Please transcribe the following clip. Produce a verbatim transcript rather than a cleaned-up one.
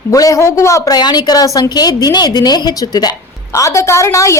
ಗುಳೆ ಹೋಗುವ ಪ್ರಯಾಣಿಕರ ಸಂಖ್ಯೆ ದಿನೇ ದಿನೇ ಹೆಚ್ಚುತ್ತಿದೆ. ಆದ ಕಾರಣ.